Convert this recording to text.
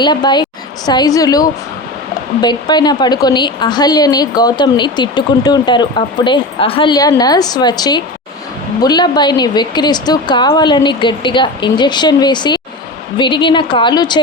బుల్లబ్బాయి సైజులు బెడ్ పైన పడుకొని అహల్యని గౌతమ్ని తిట్టుకుంటూ ఉంటారు. అప్పుడే అహల్య నర్స్ వచ్చి బుల్లబ్బాయిని వెక్కిరిస్తూ కావాలని గట్టిగా ఇంజెక్షన్ వేసి విరిగిన కాలు.